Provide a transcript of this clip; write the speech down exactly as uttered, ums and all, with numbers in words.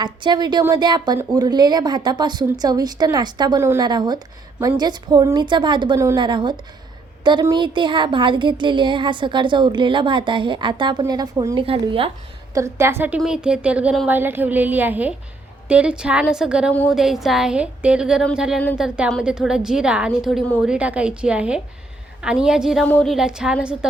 आजच्या व्हिडिओमध्ये आपण उरलेल्या भातापासून चविष्ट नाश्ता बनवणार आहोत, म्हणजेच फोडणीचा भात बनवणार आहोत. तर मी इथे हा भात घेतलेली आहे, हा सकाळचा उरलेला भात आहे. आता आपण याला फोडणी घालूया. तर त्यासाठी मी इथे तेल गरम व्हायला ठेवलेली आहे. तेल छान असं गरम होऊ द्यायचं आहे. तेल गरम झाल्यानंतर त्यामध्ये थोडा जिरा आणि थोडी मोहरी टाकायची आहे आणि या जिरा मोहरीला छान असं.